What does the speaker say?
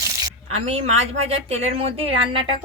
আমি মাছ ভাজার তেলের মধ্যেই রান্নাটা।